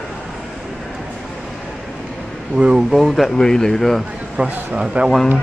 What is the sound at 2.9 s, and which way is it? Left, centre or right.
Speech, centre.